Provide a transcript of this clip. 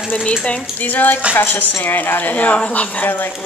The knee thing? These are like precious to me right now, Danielle. I know, I love them. They're like.